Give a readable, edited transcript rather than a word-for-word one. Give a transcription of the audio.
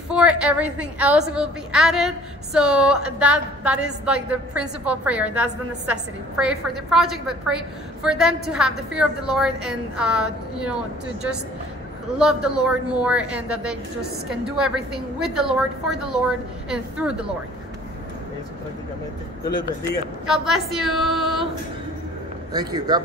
Before everything else will be added. So that is like the principal prayer. That's the necessity. Pray for the project, but pray for them to have the fear of the Lord and to just love the Lord more, and that they just can do everything with the Lord, for the Lord, and through the Lord. Eso prácticamente. Dios les bendiga. God bless you. Thank you. God.